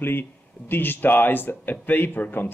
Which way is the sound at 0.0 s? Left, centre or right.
Left.